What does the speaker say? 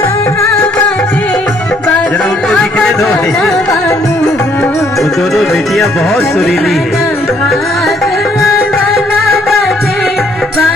जरा उनको दिखने दो। वो दोनों बेटियां बहुत सुरीली हैं।